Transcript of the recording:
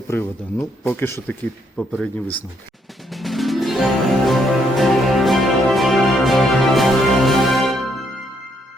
Привода. Ну, поки що такі попередні висновки.